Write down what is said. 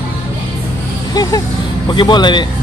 Pokeball ini.